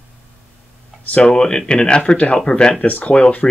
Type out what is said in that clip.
So in an effort to help prevent this coil-free